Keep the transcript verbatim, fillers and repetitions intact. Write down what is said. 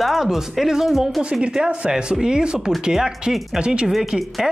Dados, eles não vão conseguir ter acesso. E isso porque aqui a gente vê que